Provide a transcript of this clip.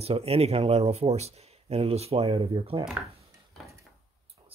So any kind of lateral force, and it'll just fly out of your clamp.